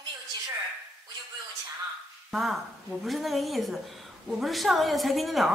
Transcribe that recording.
没有急事儿，我就不用钱了。妈，我不是那个意思，我不是上个月才给你2万。